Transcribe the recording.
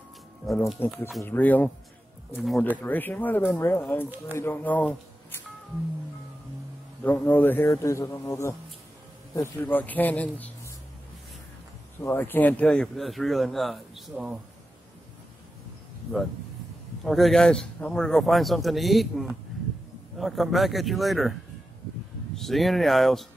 I don't think this is real. Maybe more decoration. It might have been real. I really don't know. Don't know the heritage. I don't know the history about cannons. So I can't tell you if that's real or not. So, but okay, guys, I'm going to go find something to eat, and I'll come back at you later. See you in the aisles.